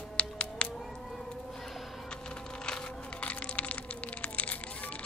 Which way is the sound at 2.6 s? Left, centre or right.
Left.